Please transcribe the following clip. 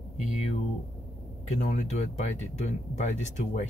You can only do it by these two ways.